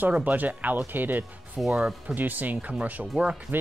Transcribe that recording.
Sort of budget allocated for producing commercial work.